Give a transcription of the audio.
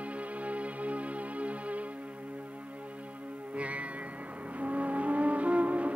(no speech)